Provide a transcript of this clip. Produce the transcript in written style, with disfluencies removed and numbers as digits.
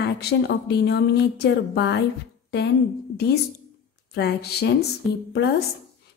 Fraction of denominator by 10 these fractions plus.